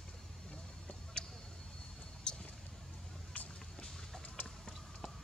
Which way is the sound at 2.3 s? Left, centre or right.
Left.